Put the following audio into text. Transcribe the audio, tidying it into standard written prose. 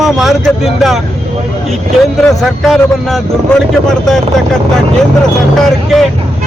ಮಾರ್ಗದಿಂದ ಈ ಕೇಂದ್ರ ಸರ್ಕಾರವನ್ನು ದುರ್ಬಳಕೆ ಮಾಡ್ತಾ ಇರ್ತಕ್ಕಂಥ ಕೇಂದ್ರ ಸರ್ಕಾರಕ್ಕೆ.